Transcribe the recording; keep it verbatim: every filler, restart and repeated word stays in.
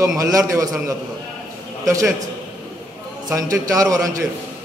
तो मल्हार देवस्थान जातलो. तशेंच सांजचे चार वरांचेर.